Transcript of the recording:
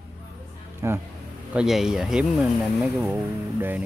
Ha, có dây giờ hiếm anh em mấy cái bộ đề này.